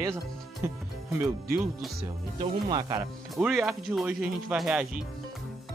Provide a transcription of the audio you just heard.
Meu Deus do céu. Então vamos lá, cara. O react de hoje a gente vai reagir.